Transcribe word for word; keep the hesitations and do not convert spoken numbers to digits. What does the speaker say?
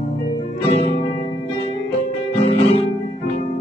(no speech)